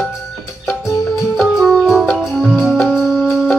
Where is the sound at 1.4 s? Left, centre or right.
Centre.